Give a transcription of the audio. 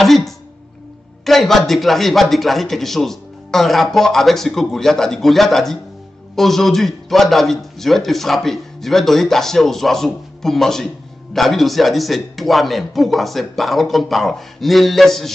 David, quand il va déclarer quelque chose en rapport avec ce que Goliath a dit. Goliath a dit, aujourd'hui, toi David, je vais te frapper, je vais donner ta chair aux oiseaux pour manger. David aussi a dit, c'est toi-même. Pourquoi? C'est parole contre parole. Ne laisse